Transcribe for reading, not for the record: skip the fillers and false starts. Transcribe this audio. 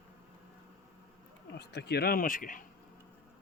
Ось такі рамочки.